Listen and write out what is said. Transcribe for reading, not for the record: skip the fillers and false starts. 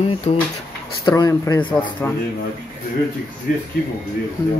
Мы тут строим производство. Блин, а животик две скинул, две взял.